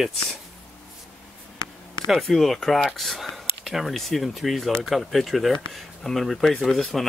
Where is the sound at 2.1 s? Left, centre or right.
Centre.